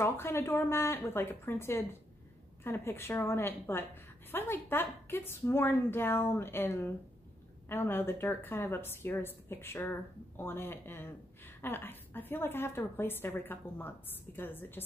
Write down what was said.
Kind of doormat with like a printed kind of picture on it, but I find like that gets worn down and I don't know, the dirt kind of obscures the picture on it, and I feel like I have to replace it every couple months because it just